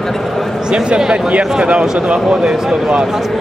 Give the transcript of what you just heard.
75 Герц, когда уже 2 года и 120.